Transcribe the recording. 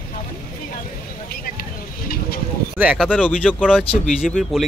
একাধারে অভিযোগ করা হচ্ছে বিজেপির পোলিং।